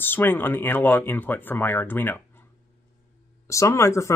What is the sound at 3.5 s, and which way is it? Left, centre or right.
Speech, left.